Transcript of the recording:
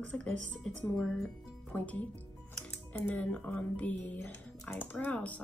Looks like this. It's more pointy. And then on the eyebrow